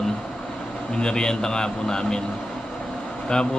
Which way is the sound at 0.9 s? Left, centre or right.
Centre.